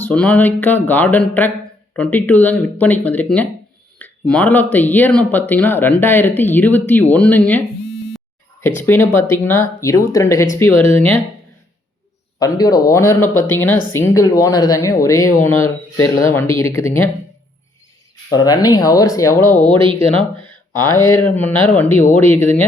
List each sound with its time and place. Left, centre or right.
0.0 s speech: centre
8.6 s speech: centre
12.4 s speech: centre
18.3 s speech: centre
20.8 s speech: centre